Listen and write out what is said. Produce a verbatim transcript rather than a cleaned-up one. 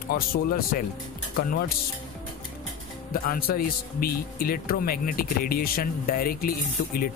Or solar cell converts? The answer is B. Electromagnetic radiation directly into electricity.